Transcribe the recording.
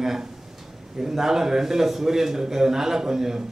இருந்தாலும் 2ல் சூரியன் இருக்கிறதுனால கொஞ்சம்.